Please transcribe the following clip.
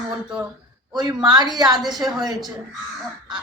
বলতো ওই মারই আদেশে হয়েছে।